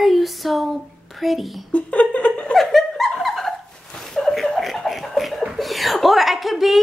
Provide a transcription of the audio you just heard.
Are you so pretty? Or I could be